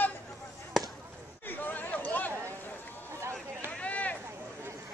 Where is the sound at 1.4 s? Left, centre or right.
Left.